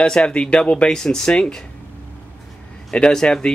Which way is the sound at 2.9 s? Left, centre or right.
Centre.